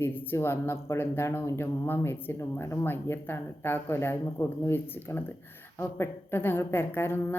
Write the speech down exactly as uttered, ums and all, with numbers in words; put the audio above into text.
തിരിച്ച് വന്നപ്പോൾ എന്താണ്, എന്റെ ഉമ്മ മരിച്ചിട്ട് ഉമ്മയുടെ മയ്യത്താണ് കേട്ടോ ആ കൊലായ്മ കൊടുന്ന് വെച്ചിരിക്കണത്. അപ്പോൾ പെട്ടെന്ന് ഞങ്ങൾ പെരക്കാരൊന്നും.